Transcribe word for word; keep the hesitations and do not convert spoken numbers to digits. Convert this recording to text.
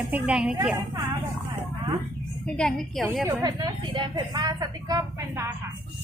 พริกแดงพริกเขียว พริกแดงพริกเขียวเรียบเลย เผ็ดเนื้อสีแดงเผ็ดมากสติกเกอร์เป็นดาค่ะ